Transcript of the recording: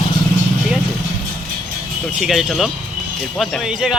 ঠিক আছে, তো ঠিক আছে, চলো এরপর এই যে।